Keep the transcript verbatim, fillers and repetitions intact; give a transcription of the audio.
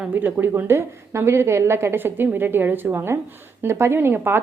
நம்ம வீட்டில் குடிக்கொண்டு நம்ம வீட்டில் இருக்க எல்லா கெட்ட சக்தியும் விரட்டி அழிச்சிருவாங்க. இந்த பதிவை நீங்கள் பார்த்து.